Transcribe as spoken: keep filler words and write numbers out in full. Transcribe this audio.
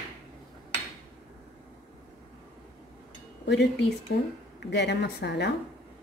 ഒരു ടീസ്പൂൺ ഗരം മസാല.